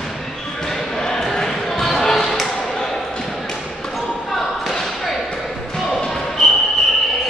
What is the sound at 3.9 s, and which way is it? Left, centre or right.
Basketball bounce, centre.